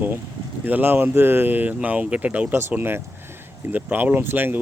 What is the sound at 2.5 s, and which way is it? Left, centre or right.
Speech, right.